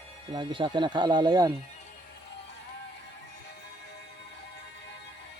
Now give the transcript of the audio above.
Lagi sa akin nakaalala yan.